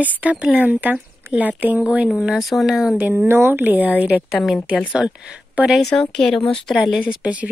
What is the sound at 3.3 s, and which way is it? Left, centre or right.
Speech, right.